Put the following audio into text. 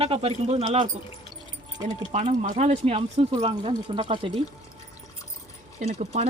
சுண்டக்காய் பறிக்கும்போது நல்லாயிருக்கும். எனக்கு பணம் மகாலட்சுமி அம்சம் சொல்லுவாங்க அந்த சுண்டக்காய் செடி. எனக்கு பண.